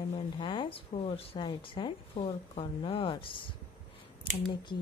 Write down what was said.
Diamond has four sides and four corners. हमने की।